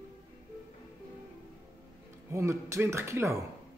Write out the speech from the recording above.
120 kilo.